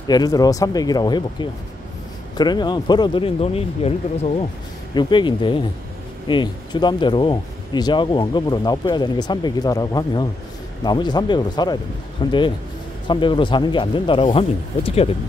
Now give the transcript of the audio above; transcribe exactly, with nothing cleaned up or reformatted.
예를 들어 삼백이라고 해볼게요. 그러면 벌어들인 돈이 예를 들어서 육백인데 이 주담대로 이자하고 원금으로 납부해야 되는 게 삼백이다라고 하면 나머지 삼백으로 살아야 됩니다. 근데 삼백으로 사는 게 안 된다라고 하면 어떻게 해야 됩니까?